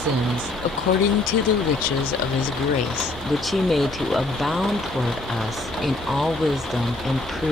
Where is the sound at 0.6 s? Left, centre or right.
Left.